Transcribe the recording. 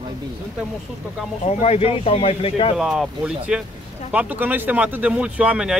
Suntem 100, cam 100. Au mai venit, au mai plecat. De la poliție. Faptul că noi suntem atât de mulți oameni.